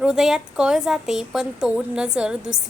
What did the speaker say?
हृदयात कळ जाते, पण तो नजर दुसरी.